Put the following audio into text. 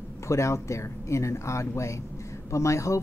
put out there in an odd way. But my hope